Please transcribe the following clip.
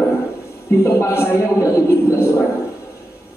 Di tempat saya udah 17 orang.